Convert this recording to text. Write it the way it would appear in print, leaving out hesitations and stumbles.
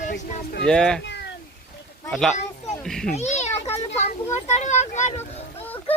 ఏ అట్లా. ఒకళ్ళు పంపు కొడతాడు, ఒకరు.